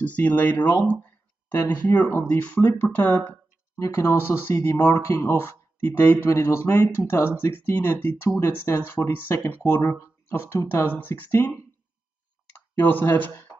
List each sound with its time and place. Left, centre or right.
0.0 s speech: centre
3.7 s speech: left
12.7 s speech: left